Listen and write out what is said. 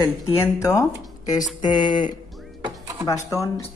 El tiento, este bastón.